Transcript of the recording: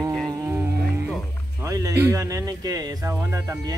No, y le digo yo a Nene que esa onda también.